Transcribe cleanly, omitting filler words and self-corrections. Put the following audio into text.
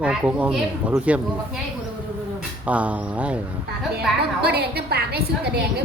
อ่อมกบอ่อมหนูปลาทูเค็ม ตัวบักใหญ่กูดูดูดูดู อ้าย ปากแดงบ่แดงแต่ปากได้ชุดกระแดงเด้อ